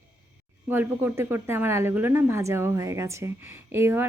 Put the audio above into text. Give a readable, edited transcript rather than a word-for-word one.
গল্প করতে করতে আমার আলুগুলো না ভাজাও হয়ে গেছে। এইবার।